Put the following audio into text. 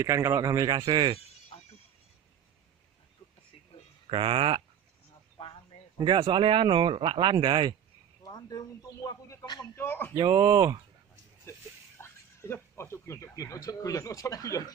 Ikan kalau kamikaze. Aduh. Aduh, tes iku. Enggak. Apane? Enggak, soalnya anu, landai. Landai untukmu aku iki kemeng, Cuk. Yo. Iya, ojo guyon, ojo guyon, ojo guyon, ojo guyon.